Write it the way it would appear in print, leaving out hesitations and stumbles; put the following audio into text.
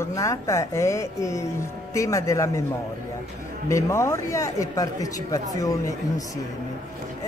Giornata è il tema della memoria, memoria e partecipazione insieme.